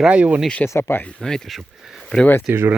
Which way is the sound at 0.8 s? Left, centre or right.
Left.